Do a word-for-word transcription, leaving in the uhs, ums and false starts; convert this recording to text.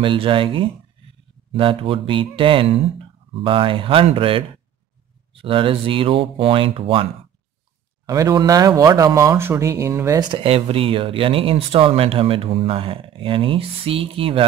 मिल जाएगी, that would be ten by hundred, so that is zero point one. हमें ढूंढना है what amount should he invest every year, यानी instalment हमें ढूंढना है, यानी सी की।